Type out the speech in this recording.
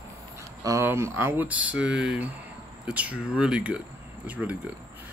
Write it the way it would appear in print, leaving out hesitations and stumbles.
I would say it's really good. It's really good.